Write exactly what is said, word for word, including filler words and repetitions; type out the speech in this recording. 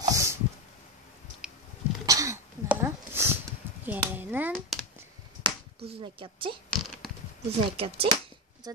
하나. 얘는 무슨 액기였지? 무슨 액기였지?